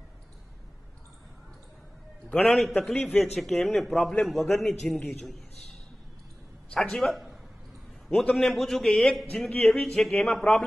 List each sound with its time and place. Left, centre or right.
2.2 s a sound: left
2.5 s a man's voice: centre
6.7 s a man's voice: centre